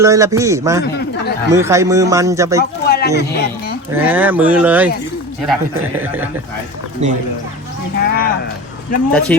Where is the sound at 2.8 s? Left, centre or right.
Left.